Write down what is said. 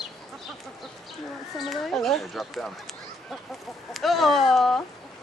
You want some of those? Hello. Drop down. Oh.